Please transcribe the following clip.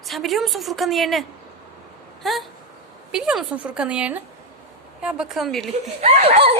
Sen biliyor musun Furkan'ın yerini? Ha? Biliyor musun Furkan'ın yerini? Ya bakalım birlikte.